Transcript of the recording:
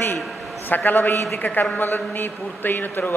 సకల వైదిక కర్మలన్నీ పూర్తయిన తరువాత.